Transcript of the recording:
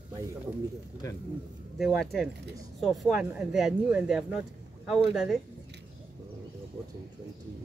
Mai 10. They were 10. Yes. So four, and they are new and they have not. How old are they? They were bought in 20.